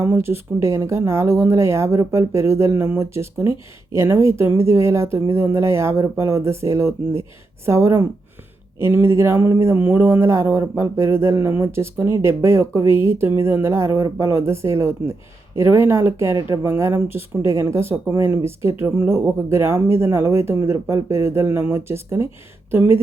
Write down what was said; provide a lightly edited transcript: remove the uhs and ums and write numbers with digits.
గ్రాములు చూసుకుంటే కనుక 450 రూపాయలు పెరుగుదల నమోదు చేసుకుని 89,950 రూపాయల వద్ద సేల్ అవుతుంది. సవరం 8 గ్రాముల మీద 360 రూపాయలు పెరుగుదల నమోదు చేసుకుని 71,960 రూపాయల వద్ద సేల్ అవుతుంది. 24 క్యారెట్ల బంగారం చూసుకుంటే కనుక సొక్కమైన బిస్కెట్ రూపంలో ఒక గ్రామ్ మీద 49 రూపాయలు పెరుగుదల నమోదు చేసుకుని 9.